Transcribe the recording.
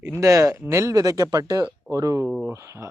இந்த நெல் விதைக்கப்பட்டு ஒரு